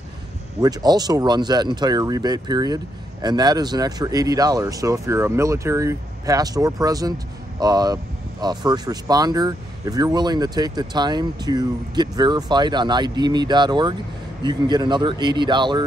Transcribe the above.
which also runs that entire rebate period, and that is an extra $80. So if you're a military, past or present, first responder, if you're willing to take the time to get verified on IDme.org, you can get another $80